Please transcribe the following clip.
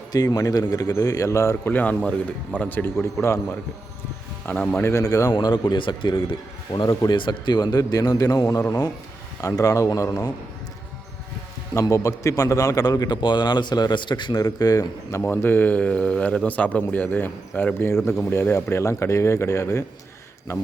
சக்தி மனிதனுக்கு இருக்குது. எல்லாருக்குள்ளேயும் ஆன்மா இருக்குது. மரம் செடி கொடி கூட ஆன்மா இருக்குது. ஆனால் மனிதனுக்கு தான் உணரக்கூடிய சக்தி இருக்குது. உணரக்கூடிய சக்தி வந்து தினம் தினம் உணரணும், அன்றாடம் உணரணும். நம்ம பக்தி பண்ணுறதுனால கடவுள்கிட்ட போகிறதுனால சில ரெஸ்ட்ரிக்ஷன் இருக்குது. நம்ம வந்து வேறு எதுவும் சாப்பிட முடியாது, வேறு எப்படியும் இருந்துக்க முடியாது, அப்படியெல்லாம் கிடையவே கிடையாது. நம்ம.